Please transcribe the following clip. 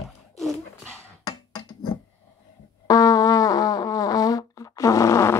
(no speech)